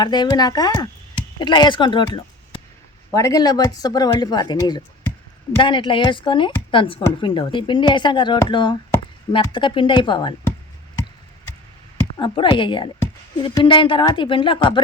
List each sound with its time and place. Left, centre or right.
0.0 s a woman's voice: centre
11.9 s a woman's voice: centre